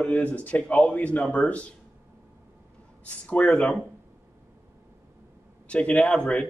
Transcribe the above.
It is take all of these numbers, square them, take an average.